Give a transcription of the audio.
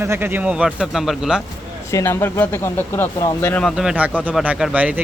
থাকা যে হোয়াটসঅ্যাপ নাম্বারগুলো, সেই নাম্বারগুলোতে কন্ট্যাক্ট করে আপনারা অনলাইনের মাধ্যমে ঢাকা অথবা ঢাকার বাইরে থেকে।